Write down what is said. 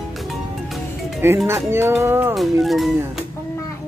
Enaknya minumnya.